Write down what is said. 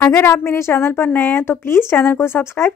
अगर आप मेरे चैनल पर नए हैं तो प्लीज़ चैनल को सब्सक्राइब।